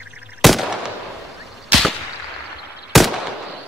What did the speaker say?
(no speech)